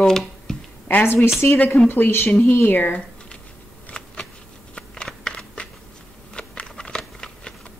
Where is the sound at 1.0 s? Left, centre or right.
Left.